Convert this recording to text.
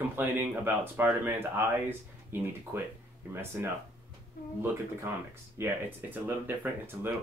Complaining about Spider-Man's eyes, you need to quit. You're messing up. Look at the comics. Yeah, it's a little different. It's a little.